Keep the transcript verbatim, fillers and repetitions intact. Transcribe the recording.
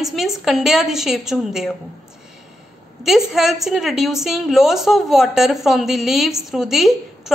Means کنڈیاں دی شیپ چ ہوندے آ اوہ۔ This helps in reducing loss of water from the leaves through the.